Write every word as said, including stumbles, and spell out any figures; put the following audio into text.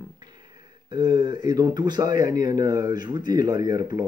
Et dans tout ça, يعني أنا je vous dis l'arrière-plan.